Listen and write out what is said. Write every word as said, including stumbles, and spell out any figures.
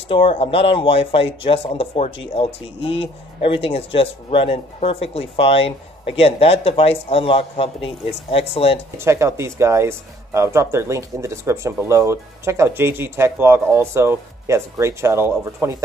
Store. I'm not on Wi-Fi, just on the four G L T E. Everything is just running perfectly fine. Again, that device unlock company is excellent. Check out these guys. I'll drop their link in the description below. Check out J G Tech Blog also. He has a great channel, over twenty thousand.